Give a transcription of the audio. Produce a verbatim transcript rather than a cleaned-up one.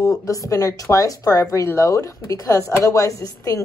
The spinner twice for every load because otherwise this thing